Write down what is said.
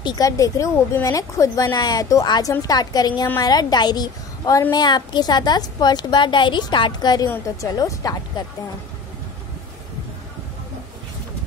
Sticker देख रहे हो वो भी मैंने खुद बनाया है। तो आज हम स्टार्ट करेंगे हमारा डायरी और मैं आपके साथ आज फर्स्ट बार डायरी स्टार्ट कर रही हूँ। तो चलो स्टार्ट करते हैं।